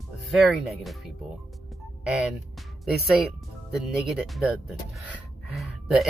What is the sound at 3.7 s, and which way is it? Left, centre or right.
Speech, centre.